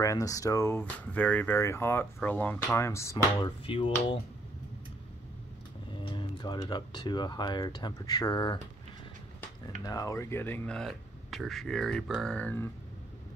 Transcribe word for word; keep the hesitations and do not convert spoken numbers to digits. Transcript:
Ran the stove very, very hot for a long time, smaller fuel, and got it up to a higher temperature. And now we're getting that tertiary burn.